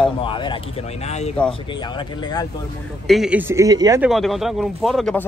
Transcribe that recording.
Como, a ver, aquí que no hay nadie, que no sé qué, y ahora que es legal todo el mundo. Y antes cuando te encontraban con un porro, ¿qué pasaba?